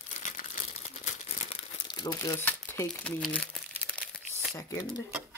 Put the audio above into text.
It'll just take me a second.